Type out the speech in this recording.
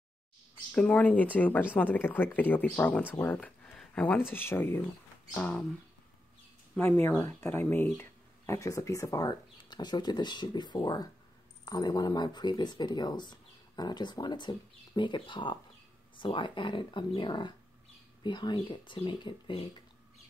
Good morning, YouTube. I just wanted to make a quick video before I went to work. I wanted to show you my mirror that I made. Actually, it's a piece of art. I showed you this shoe before in one of my previous videos, and I just wanted to make it pop. So I added a mirror behind it to make it big.